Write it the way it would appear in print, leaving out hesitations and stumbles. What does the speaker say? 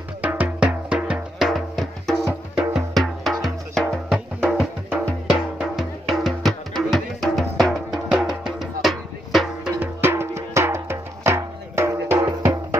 (no speech)